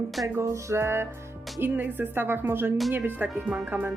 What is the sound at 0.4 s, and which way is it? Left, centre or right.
Music, right.